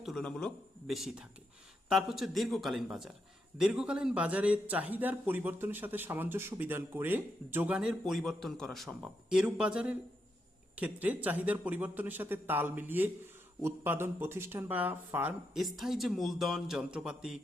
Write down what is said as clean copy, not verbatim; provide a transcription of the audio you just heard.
তুলনামূলক বেশি থাকে। তারপর হচ্ছে দীর্ঘকালীন বাজার। দীর্ঘকালীন বাজারে চাহিদার পরিবর্তনের সাথে সামঞ্জস্য বিধান করে যোগানের পরিবর্তন করা সম্ভব। এরূপ বাজারের ক্ষেত্রে চাহিদার পরিবর্তনের সাথে তাল মিলিয়ে উৎপাদন প্রতিষ্ঠান বা ফার্ম স্থায়ী যে মূলধন, যন্ত্রপাতি,